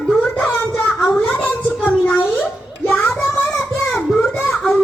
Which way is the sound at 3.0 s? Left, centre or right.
Left.